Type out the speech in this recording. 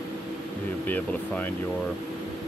You'll be able to find your